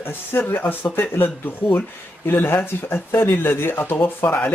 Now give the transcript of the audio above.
السري أستطيع إلى الدخول إلى الهاتف الثاني الذي أتوفر عليه.